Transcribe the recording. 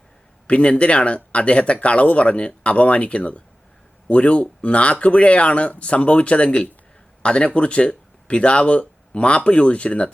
പിന്നെന്തിനാണ് അദ്ദേഹത്തെ കളവ് പറഞ്ഞ് അപമാനിക്കുന്നത്? ഒരു നാക്കുപിഴയാണ് സംഭവിച്ചതെങ്കിൽ അതിനെക്കുറിച്ച് പിതാവ് മാപ്പ് ചോദിച്ചിരുന്ന.